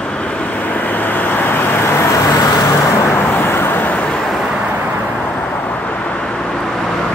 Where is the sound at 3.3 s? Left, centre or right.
Left.